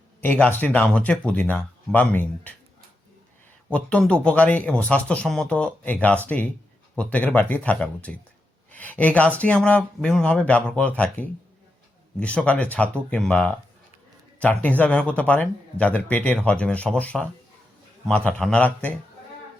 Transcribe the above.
এই গাছটির নাম হচ্ছে পুদিনা বা মিন্ট। অত্যন্ত উপকারী এবং স্বাস্থ্যসম্মত এই গাছটি প্রত্যেকের বাড়িতেই থাকা উচিত। এই গাছটি আমরা বিভিন্নভাবে ব্যবহার করে থাকি। গ্রীষ্মকালে ছাতু কিংবা চাটনি হিসাবে ব্যবহার করতে পারেন, যাদের পেটের হজমের সমস্যা, মাথা ঠান্ডা রাখতে।